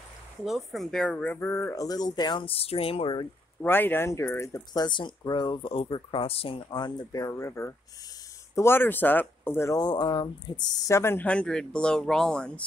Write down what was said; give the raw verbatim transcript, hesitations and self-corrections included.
Hello from Bear River, a little downstream. We're right under the Pleasant Grove overcrossing on the Bear River. The water's up a little. Um, it's seven hundred below Rollins.